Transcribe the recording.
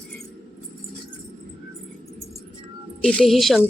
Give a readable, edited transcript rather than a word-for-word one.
इथे ही.